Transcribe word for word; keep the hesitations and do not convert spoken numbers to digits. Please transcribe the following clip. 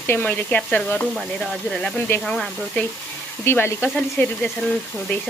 चाहिँ मैले क्याप्चर गरौँ भनेर हजुरहरूलाई पनि देखाउँ हाम्रो चाहिँ दिवाली कसरी सेलिब्रेसन हुँदैछ।